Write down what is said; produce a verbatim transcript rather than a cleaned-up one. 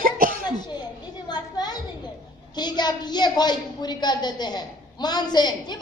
This is my first. ठीक है, आपकी ये ख्वाहिश पूरी कर देते हैं। मान सिंह। जी।